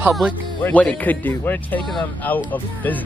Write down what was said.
Public what it could do. We're taking them out of business.